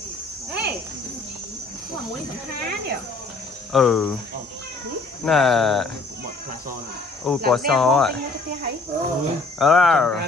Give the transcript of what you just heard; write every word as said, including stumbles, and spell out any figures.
ហេមួយសំហានេះ អឺណែ មាត់ខ្លាស អូពណ៌ស ទិញមួយទៅផ្ទះហើយ អឺ។